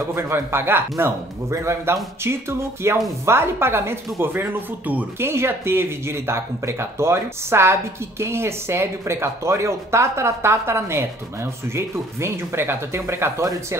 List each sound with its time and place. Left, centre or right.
0.0 s speech: right